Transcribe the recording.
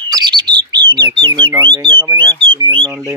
Con này chim nuôi non lên nhé các bác nhá, chim nuôi non lên.